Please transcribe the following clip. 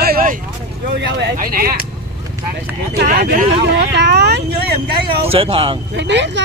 Vô đâu vậy? Đây nè. Trời, vô trời. Dưới giùm cái vô. Xếp hàng. Thì biết.